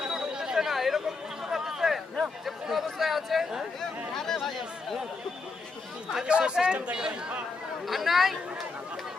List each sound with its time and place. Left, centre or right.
0.0 s chatter: centre
0.7 s a sound: centre
2.6 s chatter: centre
3.8 s a sound: centre
6.2 s speech: right
7.9 s speech: centre